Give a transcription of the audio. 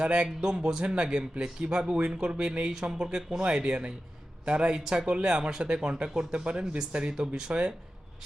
যারা একদম বোঝেন না গেম প্লে, কীভাবে উইন করবেন এই সম্পর্কে কোনো আইডিয়া নেই, তারা ইচ্ছা করলে আমার সাথে কন্ট্যাক্ট করতে পারেন বিস্তারিত বিষয়ে।